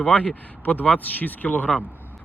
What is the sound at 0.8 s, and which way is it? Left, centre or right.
Speech, left.